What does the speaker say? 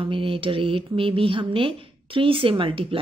Denominator 8 में भी हमने 3 से मल्टीप्लाई।